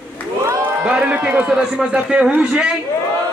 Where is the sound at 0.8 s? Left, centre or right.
Centre.